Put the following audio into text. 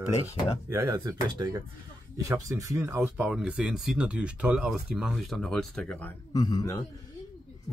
Blech, ja? Ja, das ist Blechdecke. Ich habe es in vielen Ausbauten gesehen. Sieht natürlich toll aus. Die machen sich dann eine Holzdecke rein. Ne?